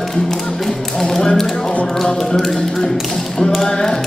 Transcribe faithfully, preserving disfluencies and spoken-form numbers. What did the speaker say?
People's feet on the windy corner of a dirty street. Will I ask?